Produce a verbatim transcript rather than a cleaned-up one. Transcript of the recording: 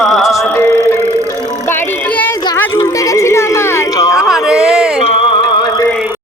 বাড়ি গিয়ে জাহাজ উল্টে গেছিল আমার। আহারে।